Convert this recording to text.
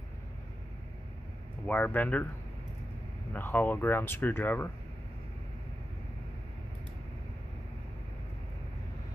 A wire bender and a hollow ground screwdriver.